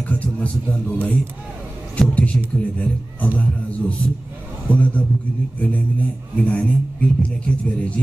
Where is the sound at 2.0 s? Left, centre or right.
Centre.